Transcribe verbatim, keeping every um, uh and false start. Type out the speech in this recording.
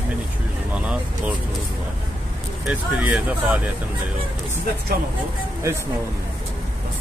min iki yüz manat borcumuz var. Heç bir yerdə fəaliyyətim də yoxdur. Sizdə dükan olub? Heç nə olmuyor.